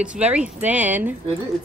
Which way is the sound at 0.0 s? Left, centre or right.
Centre.